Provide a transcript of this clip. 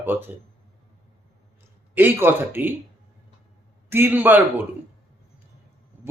পথে। এই কথাটি তিনবার বলুন।